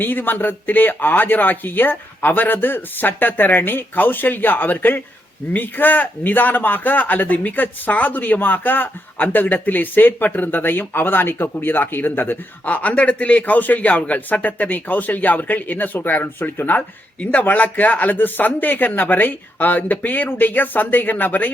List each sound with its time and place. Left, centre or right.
0.0 s a man's voice: left